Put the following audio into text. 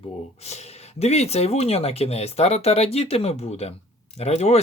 Богу. Дивіться, і Вуньо на кінець. Та радіти ми будемо. Ось.